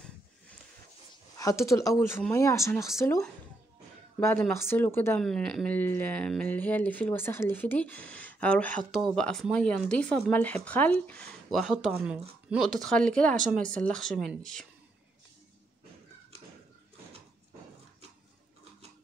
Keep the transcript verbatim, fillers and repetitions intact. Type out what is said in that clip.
حطيته الأول في مية عشان اغسله. بعد ما اغسله كده من من اللي هي اللي فيه الوساخه اللي فيه دي، هروح حطاه بقى في مية نظيفة بملح بخل، واحطه على النار، نقطة خل كده عشان ما يتسلخش مني.